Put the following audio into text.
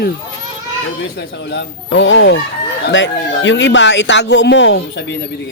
2 beses lang sa ulam. Oo. Yung iba, itago mo. Yung sabihin na binigay.